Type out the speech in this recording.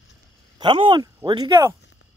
Come on, where'd you go?